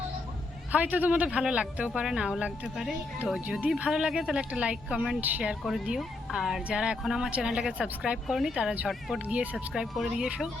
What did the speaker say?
হয়তো তোমাদের ভালো লাগতেও পারে, নাও লাগতে পারে। তো যদি ভালো লাগে তাহলে একটা like, comment, share করে দিও। আর যারা এখন আমার চ্যানেলটাকে সাবস্ক্রাইব করোনি তারা ঝটপট গিয়ে সাবস্ক্রাইব করে দিয়ে এসো।